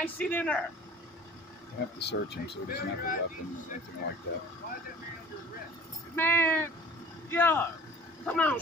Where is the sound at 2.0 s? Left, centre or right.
Left.